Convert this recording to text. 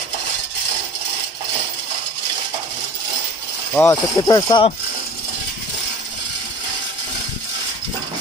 Oh, safety first, ha.